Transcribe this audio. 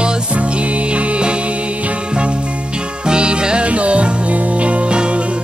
Az ég, pihen a hold.